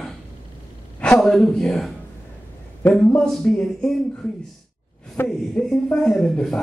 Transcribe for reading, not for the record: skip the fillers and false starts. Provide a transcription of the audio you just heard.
Hallelujah. There must be an increased faith. If I haven't defined